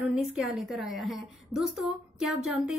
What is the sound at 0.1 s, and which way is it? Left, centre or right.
A woman's voice, centre.